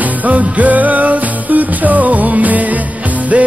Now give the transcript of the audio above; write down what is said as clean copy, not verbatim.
of girls who told me they